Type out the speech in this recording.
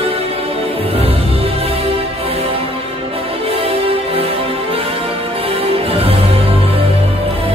(no speech)